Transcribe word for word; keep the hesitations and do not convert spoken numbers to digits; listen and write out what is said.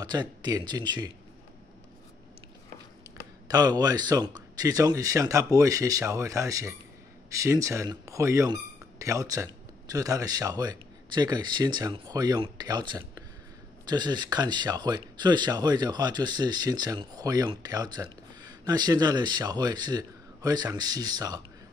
再点进去，它有外送，其中一项它不会写小费，它写行程费用调整，就是它的小费。这个行程费用调整，这是看小费，所以小费的话就是行程费用调整。那现在的小费是非常稀少。